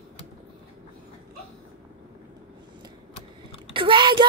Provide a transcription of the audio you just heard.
Greg.